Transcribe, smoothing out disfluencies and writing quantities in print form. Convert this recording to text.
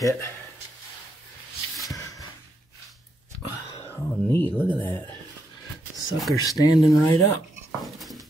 Kit. Oh, neat. Look at that. Sucker standing right up.